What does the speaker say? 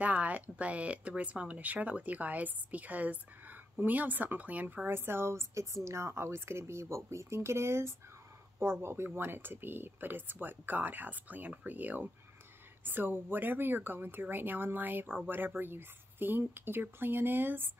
That, but the reason why I want to share that with you guys is because when we have something planned for ourselves, it's not always going to be what we think it is or what we want it to be, but it's what God has planned for you. So whatever you're going through right now in life, or whatever you think your plan is,